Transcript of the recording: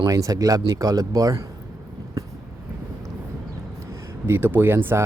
Ngayon sa glove ni Colodbor. Dito po yan sa